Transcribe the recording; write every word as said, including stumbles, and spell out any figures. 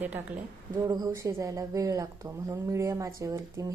टाकले. जोडगहू शिजायला वेळ लागतो म्हणून मीडियम आचेवरती मी.